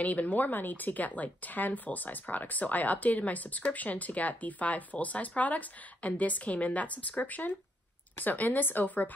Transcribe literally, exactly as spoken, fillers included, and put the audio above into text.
And even more money to get like ten full-size products. So I updated my subscription to get the five full-size products, and this came in that subscription. So in this Ofra